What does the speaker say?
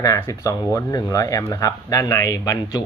ขนาด 12 โวลต์ 100 แอมป์นะครับ ด้านในบรรจุ